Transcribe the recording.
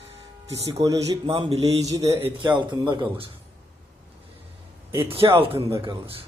Psikolojikman bileyici de etki altında kalır. Etki altında kalır.